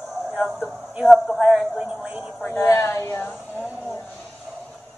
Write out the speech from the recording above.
You have to hire a cleaning lady for that. Yeah.